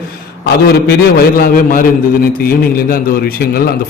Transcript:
அது ஒரு பெரிய வைரலாகவே மாறி இருந்தது நேற்று ஈவினிங்லேருந்து அந்த ஒரு விஷயங்கள். அந்த